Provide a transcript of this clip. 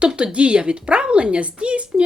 Тобто дія відправлення здійснює.